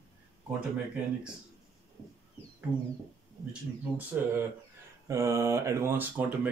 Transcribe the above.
Quantum Mechanics 2, which includes advanced quantum